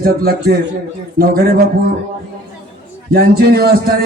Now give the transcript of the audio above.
लागते नवघरे बापू यांचे निवासस्थानी.